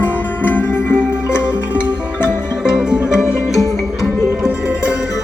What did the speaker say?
(no speech)